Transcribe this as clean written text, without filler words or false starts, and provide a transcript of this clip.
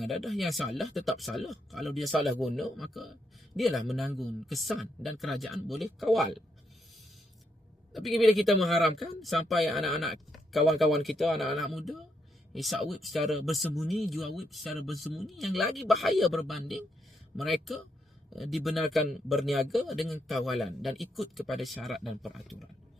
Dadah yang salah tetap salah. Kalau dia salah guna, maka dialah menanggung kesan dan kerajaan boleh kawal. Tapi bila kita mengharamkan sampai anak-anak kawan-kawan kita, anak-anak muda, isap vape secara bersembunyi, jual vape secara bersembunyi, yang lagi bahaya berbanding mereka dibenarkan berniaga dengan kawalan dan ikut kepada syarat dan peraturan.